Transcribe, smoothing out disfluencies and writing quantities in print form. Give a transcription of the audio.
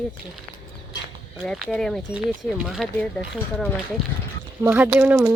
છીએ. હવે અત્યારે અમે જઈએ છીએ મહાદેવ દર્શન કરવા માટે. મહાદેવના.